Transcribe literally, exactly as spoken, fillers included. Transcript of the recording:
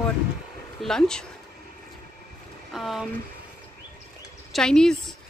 Lunch. Um, Chinese.